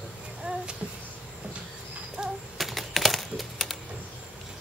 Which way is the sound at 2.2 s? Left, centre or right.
Right.